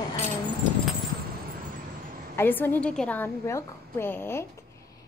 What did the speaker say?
I just wanted to get on real quick.